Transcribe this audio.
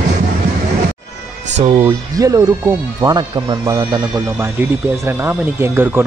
So எல்லோருக்கும் வணக்கம் நண்பா, நான் தானே கொள்ளுமா டிடி பேசுகிறேன். நாம் இன்றைக்கி எங்கே இருக்கோம்?